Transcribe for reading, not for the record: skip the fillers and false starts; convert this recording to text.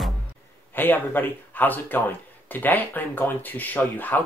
Hey everybody, how's it going? Today I'm going to show you how